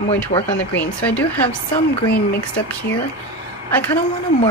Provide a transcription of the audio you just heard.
I'm going to work on the green. So I do have some green mixed up here. I kind of want a more